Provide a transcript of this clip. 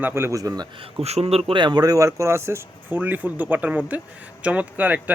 না পেলে বুঝবেন না। খুব সুন্দর করে এমব্রয়ডারি ওয়ার্ক করা আছে ফুললি ফুল দোপাট্টার মধ্যে। চমৎকার একটা।